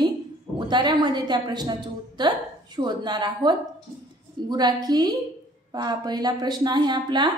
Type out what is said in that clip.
उतार्यामध्ये त्या प्रश्नाचे उत्तर शोधणार आहोत. गुराखी, पहा, पहिला प्रश्न आहे आपला.